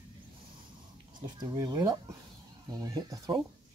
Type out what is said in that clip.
Let's lift the rear wheel up and we hit the throttle.